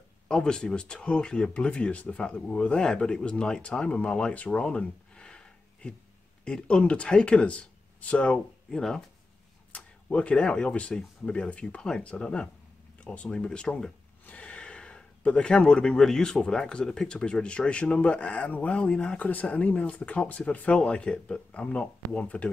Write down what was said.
Obviously was totally oblivious to the fact that we were there, but it was night time and my lights were on and he'd undertaken us. So, you know, work it out. He obviously maybe had a few pints, I don't know, or something a bit stronger. But the camera would have been really useful for that because it had picked up his registration number and, well, you know, I could have sent an email to the cops if I'd felt like it, but I'm not one for doing